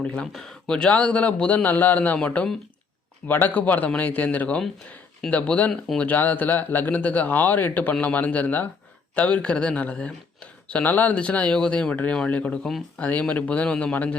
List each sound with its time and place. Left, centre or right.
0.0 s speech: centre